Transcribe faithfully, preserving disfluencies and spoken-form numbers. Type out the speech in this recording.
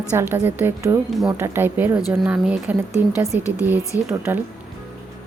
চালটা যেহেতু একটু মোটা টাইপের, ওই জন্য আমি এখানে তিনটা সিটি দিয়েছি টোটাল।